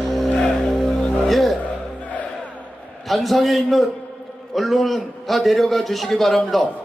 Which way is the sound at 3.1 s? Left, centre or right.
Centre.